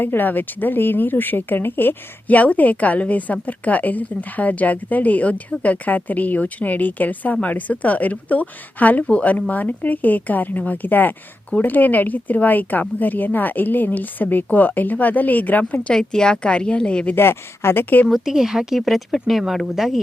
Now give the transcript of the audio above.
ರೂಪಾಯಿಗಳ ವೆಚ್ಚದಲ್ಲಿ ನೀರು ಶೇಖರಣೆಗೆ ಯಾವುದೇ ಕಾಲುವೆ ಸಂಪರ್ಕ ಇಲ್ಲದಂತಹ ಜಾಗದಲ್ಲಿ ಉದ್ಯೋಗ ಖಾತರಿ ಯೋಜನೆಯಡಿ ಕೆಲಸ ಮಾಡಿಸುತ್ತಾ ಇರುವುದು ಹಲವು ಅನುಮಾನಗಳಿಗೆ ಕಾರಣವಾಗಿದೆ. ಕೂಡಲೇ ನಡೆಯುತ್ತಿರುವ ಈ ಕಾಮಗಾರಿಯನ್ನ ಇಲ್ಲೇ ನಿಲ್ಲಿಸಬೇಕು. ಇಲ್ಲವಾದಲ್ಲಿ ಗ್ರಾಮ ಪಂಚಾಯಿತಿಯ ಕಾರ್ಯಾಲಯವಿದೆ, ಅದಕ್ಕೆ ಮುತ್ತಿಗೆ ಹಾಕಿ ಪ್ರತಿಭಟನೆ ಮಾಡುವುದಾಗಿ.